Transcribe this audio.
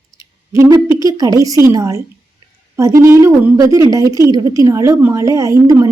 விண்ணப்பிக்க கடைசி நாள் 17/9/2024 மாலை 5 மணி.